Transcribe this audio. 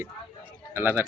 நல்லா தான்.